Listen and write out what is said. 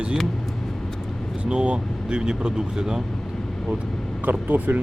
Магазин. І знову дивні продукти, да? От картофель.